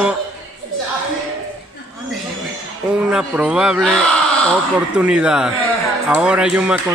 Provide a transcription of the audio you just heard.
Una probable oportunidad. Ahora Yuma con